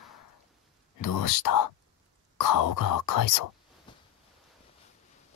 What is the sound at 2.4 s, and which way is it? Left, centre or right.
Speech, left.